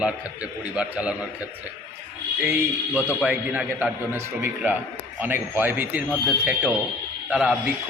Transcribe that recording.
ক্ষেত্রে, পরিবার চালানোর ক্ষেত্রে। এই গত কয়েকদিন আগে তার জন্য শ্রমিকরা অনেক ভয়ভীতির মধ্যে থেকেও তারা বিক্ষোভ।